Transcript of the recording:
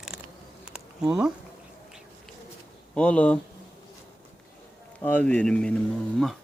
Oğlum. Oğlum. Aferin benim oğluma.